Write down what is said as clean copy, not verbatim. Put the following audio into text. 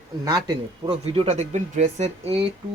না টেনে পুরো ভিডিওটা দেখবেন। ড্রেসের A to